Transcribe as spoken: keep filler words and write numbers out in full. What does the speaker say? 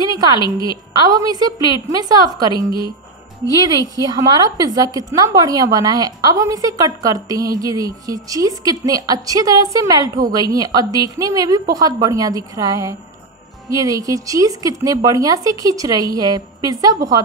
निकालेंगे। अब हम इसे प्लेट में सर्व करेंगे। ये देखिए हमारा पिज़्ज़ा कितना बढ़िया बना है। अब हम इसे कट करते हैं। ये देखिए चीज़ कितने अच्छी तरह से मेल्ट हो गई है और देखने में भी बहुत बढ़िया दिख रहा है। ये देखिए चीज़ कितने बढ़िया से खिंच रही है। पिज़्ज़ा बहुत।